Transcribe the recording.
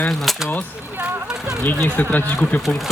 Na cios. Nikt nie chce tracić głupio punktu.